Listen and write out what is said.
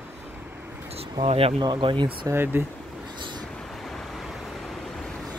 That's why I'm not going inside.